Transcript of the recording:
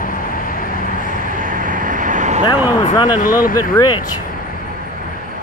That one was running a little bit rich.